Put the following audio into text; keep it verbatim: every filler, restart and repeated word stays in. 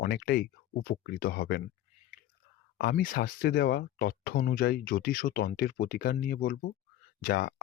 অনেকটাই উপকৃত হবেন। আমি শাস্ত্রে দেওয়া তথ্য অনুযায়ী জ্যোতিষ ও তন্ত্রের প্রতিকার নিয়ে বলবো, যা।